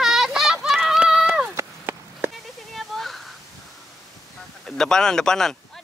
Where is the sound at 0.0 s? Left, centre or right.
Centre.